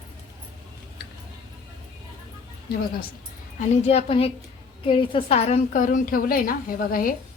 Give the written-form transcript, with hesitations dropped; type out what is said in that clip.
हे बघा असं. आणि जे आपण हे केळीचं सारण करून ठेवलं आहे ना, हे बघा हे.